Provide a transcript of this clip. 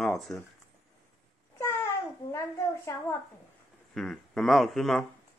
很好吃。这样那个消化饼。嗯，妈妈好吃吗？